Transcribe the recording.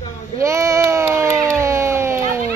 Yay!